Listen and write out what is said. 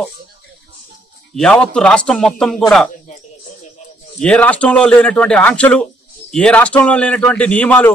యావత్తు రాష్ట్రం మొత్తం కూడా ఏ రాష్ట్రంలో లేనటువంటి ఆంక్షలు, ఏ రాష్ట్రంలో లేనటువంటి నియమాలు.